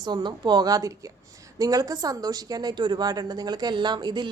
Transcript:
ഒന്നും പോകാതിരിക്കുക. നിങ്ങൾക്ക് സന്തോഷിക്കാനായിട്ട് ഒരുപാടുണ്ട്. നിങ്ങൾക്കെല്ലാം ഇതില്ല.